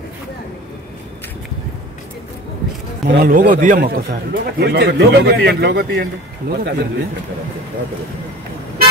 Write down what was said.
మన లోగో తీయమ్మ ఒక్కసారి. లోగో తీయండి, లోగో తీయండి. లోగో తీయండి.